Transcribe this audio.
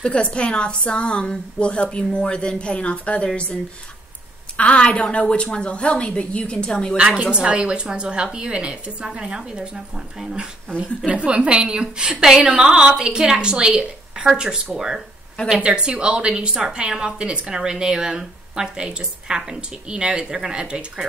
Because paying off some will help you more than paying off others. And I don't know which ones will help me, but you can tell me which ones will help. I can tell you which ones will help you, and if it's not going to help you, there's no point in paying them. I mean, no point in paying them off. It could actually hurt your score. Okay. If they're too old and you start paying them off, then it's going to renew them like they just happen to, you know, they're going to update your credit.